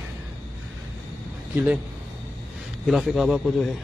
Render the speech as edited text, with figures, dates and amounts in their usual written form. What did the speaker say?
किले गिलाफ़ काबा को जो है।